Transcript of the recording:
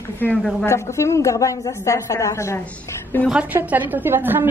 כפכפים עם גרביים. כפכפים עם גרביים זה הסטייל החדש. במיוחד כשאת צלמת אותי ואת צריכה.